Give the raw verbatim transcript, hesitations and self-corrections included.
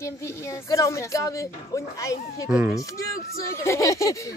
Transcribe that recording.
Geben wir ihr es Genau, mit Gabel und ein, hier kommt ein Flugzeug und ein Häppchen.